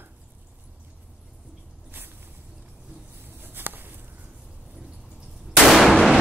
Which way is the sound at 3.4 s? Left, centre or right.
Right.